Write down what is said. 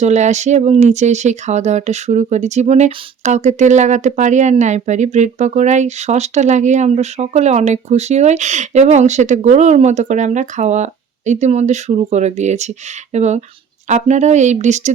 চলে আসি এবং নিচে এসে খাওয়া দাওয়াটা শুরু করি। জীবনে কাউকে তেল লাগাতে পারি আর নাই পারি, ব্রেড পকোড়ায় সসটা লাগিয়ে আমরা সকলে অনেক খুশি হই এবং সেটা গরুর মতো করে আমরা খাওয়া ইতিমধ্যে শুরু করে দিয়েছি। এবং আপনারাও এই বৃষ্টি।